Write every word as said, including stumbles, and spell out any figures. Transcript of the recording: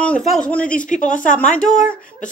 If I was one of these people outside my door,